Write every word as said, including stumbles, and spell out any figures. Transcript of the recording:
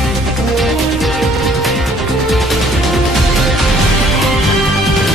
(no speech)